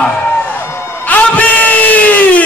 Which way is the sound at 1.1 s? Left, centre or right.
Left.